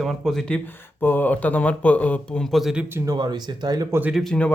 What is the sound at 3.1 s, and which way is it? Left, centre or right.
Speech, right.